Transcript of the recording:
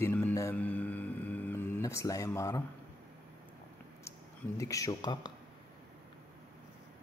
من نفس العمارة، من ديك الشقق.